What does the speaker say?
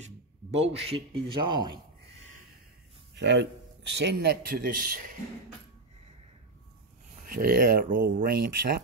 Bullshit design. So send that to this. See how it all ramps up.